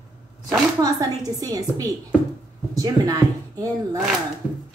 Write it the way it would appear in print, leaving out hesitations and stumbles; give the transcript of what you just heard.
Show me cards I need to see and speak. Gemini in love.